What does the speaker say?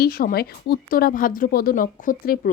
এই সময় উত্তরা ভাদ্রপদ নক্ষত্রে।